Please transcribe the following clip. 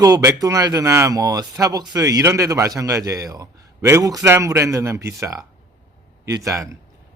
그리고 맥도날드나 뭐 스타벅스 이런 데도 마찬가지예요. 외국산 브랜드는 비싸. 일단.